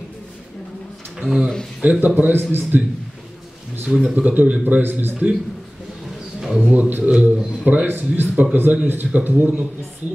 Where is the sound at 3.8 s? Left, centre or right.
Centre.